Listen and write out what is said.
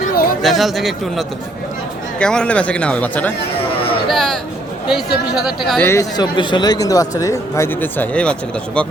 দেশাল থেকে একটু উন্নত। কেমন হলে বেচা কিনা হবে বাচ্চাটা? এটা 23-24 হাজার টাকা। 23-24 হলেই কিন্তু বাচ্চাটি ভাই দিতে চাই এই বাচ্চাটি দর্শক।